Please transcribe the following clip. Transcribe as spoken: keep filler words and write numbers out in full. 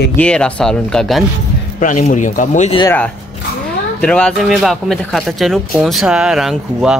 ये रहा सालन का गंद पुरानी मुर्गियों का। मुझे ज़रा दरवाजे में आपको मैं दिखाता चलूँ कौन सा रंग हुआ।